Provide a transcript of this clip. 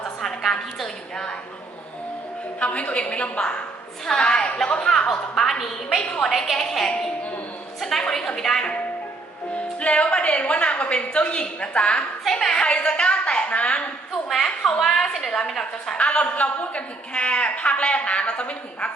จากสถานการณ์ที่เจออยู่ได้ ทำให้ตัวเองไม่ลำบาก ใช่ แล้วก็พาออกจากบ้านนี้ไม่พอได้แก้แค้นอีก ฉันได้คนที่เธอไม่ได้นะ แล้วประเด็นว่านางมาเป็นเจ้าหญิงนะจ๊ะ ใช่ไหม ใครจะกล้าแตะนาง ถูกไหมเขาว่าซินเดอเรลล่าไม่รักเจ้าชาย อ่ะเราพูดกันถึงแค่ภาคแรกนะ เราจะไม่ถึงภาค